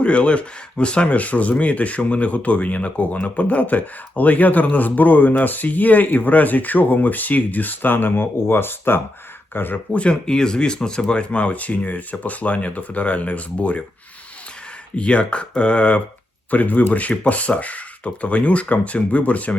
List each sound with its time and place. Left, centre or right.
0.0 s speech: left
9.9 s speech: left
14.9 s speech: left
16.5 s speech: left